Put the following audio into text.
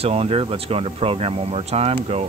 Cylinder. Let's go into program one more time. Go